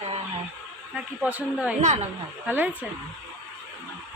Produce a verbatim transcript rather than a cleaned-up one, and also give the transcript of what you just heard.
হ্যাঁ হ্যাঁ। নাকি পছন্দ হয়? না না, ভালো। ভালো হয়েছে।